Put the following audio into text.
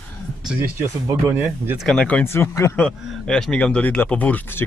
30 osób w ogonie, dziecka na końcu. A ja śmigam do Lidla po wurszt.